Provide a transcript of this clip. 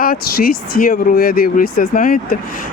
6 євро, я дивлюся, знаєте.